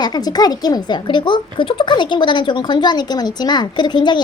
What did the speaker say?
약간 지카의 느낌은 있어요. 그리고 그 촉촉한 느낌보다는 조금 건조한 느낌은 있지만 그래도 굉장히.